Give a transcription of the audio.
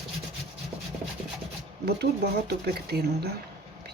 Бо тут багато пектину, да?